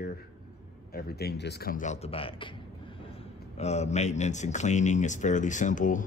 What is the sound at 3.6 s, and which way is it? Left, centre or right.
Speech, left.